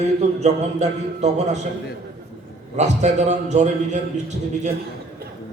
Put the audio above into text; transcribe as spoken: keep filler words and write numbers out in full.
তো যখন ডাকি তখন আসেন, রাস্তায় দাঁড়ান, ঝড়ে ভিজেন, বৃষ্টিতে ভিজেন।